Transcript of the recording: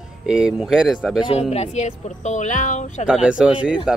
Mujeres, tal vez son brasieres por todo lado, tal vez son, sí, tal